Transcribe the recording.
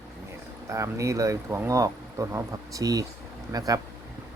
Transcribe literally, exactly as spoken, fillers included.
เนี่ยตามนี้เลยถั่วงอกต้นหอมผักชีนะครับ